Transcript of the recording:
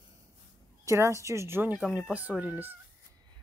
Вчера с Джоником не поссорились.